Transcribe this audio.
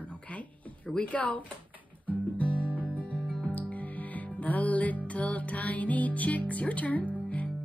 Okay, here we go. The little tiny chicks, your turn.